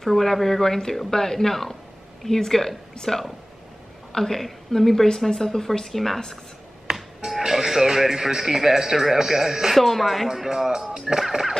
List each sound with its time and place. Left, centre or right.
0.0 s a woman's voice: centre
6.9 s music: right
7.2 s music: centre
8.1 s speech: centre
9.8 s speech: centre
10.2 s speech: centre
11.1 s speech: centre